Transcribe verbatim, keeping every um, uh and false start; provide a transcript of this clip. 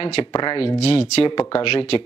Пройдите, покажите.